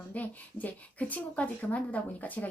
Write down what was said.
이제 그 친구까지 그만두다 보니까 제가.